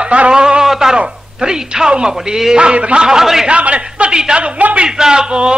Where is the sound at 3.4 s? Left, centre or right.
Right.